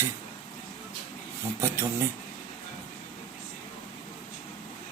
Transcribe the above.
31.